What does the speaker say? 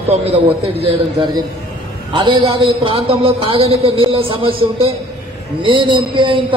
మీద ఒత్తిడి చేయడం జరిగింది. అదే కాదు, ఈ ప్రాంతంలో తాగనికి నీళ్ల సమస్య ఉంటే నేను ఎంపీ అయిన